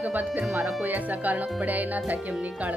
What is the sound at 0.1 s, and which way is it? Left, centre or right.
A woman's voice, right.